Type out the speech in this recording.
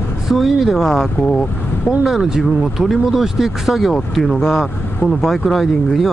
そういう意味では、こう本来の自分を取り戻していく作業っていうのが、このバイクライディングには。